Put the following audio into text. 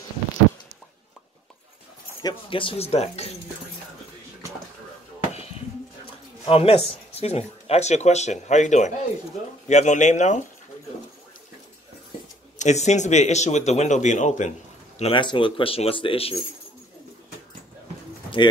Yep, guess who's back? Oh, miss, excuse me. I ask you a question. How are you doing? Hey, Suzanne. You have no name now? It seems to be an issue with the window being open. And I'm asking you a question, what's the issue? Yeah.